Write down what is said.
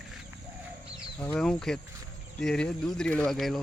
હવે હું ખેત ડેરીએ દૂધ રેડવા ગયેલો.